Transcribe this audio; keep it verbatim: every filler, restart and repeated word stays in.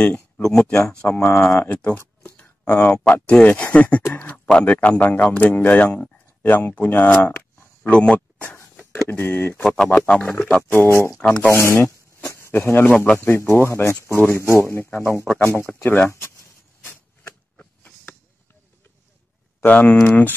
Lumut ya sama itu eh, Pak D. Pak D kandang kambing, dia yang yang punya lumut di Kota Batam. Satu kantong ini biasanya lima belas ribu, ada yang sepuluh ribu. Ini kantong per kantong kecil ya. Dan